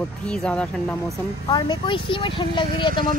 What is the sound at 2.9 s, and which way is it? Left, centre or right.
Speech, right.